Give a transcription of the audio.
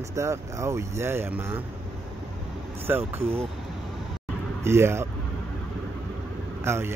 Stuff. Oh yeah, man. So cool. Yeah. Oh yeah.